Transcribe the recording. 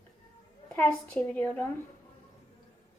Ters çeviriyorum.